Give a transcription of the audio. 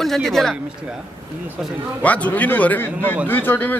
उहाँ झुक्किनु भयो। दुईचोटिमै।